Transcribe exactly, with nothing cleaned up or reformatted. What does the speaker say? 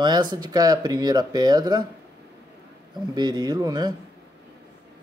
Então essa de cá é a primeira pedra, é um berilo, né?